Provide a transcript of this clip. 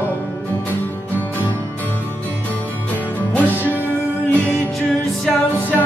我是一只小小。